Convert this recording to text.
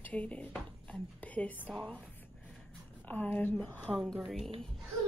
Irritated. I'm pissed off. I'm hungry.